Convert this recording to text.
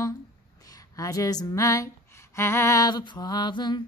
I just might have a problem.